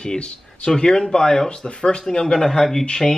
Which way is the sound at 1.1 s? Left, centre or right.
Centre.